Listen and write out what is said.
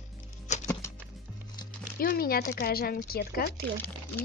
И у меня такая же анкетка. И